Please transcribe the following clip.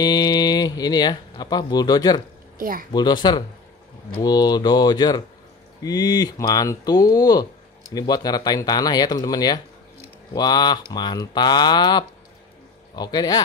Ini ya, apa? Bulldozer. Iya. Bulldozer. Bulldozer. Ih, mantul. Ini buat ngeratain tanah ya, teman-teman ya. Wah, mantap. Oke deh, ah.